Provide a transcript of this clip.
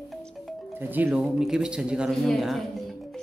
Janji lo, Miki wis janji karo nyong ya. Janji.